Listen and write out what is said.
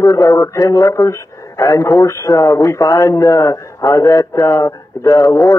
There were 10 lepers. And of course, we find that the Lord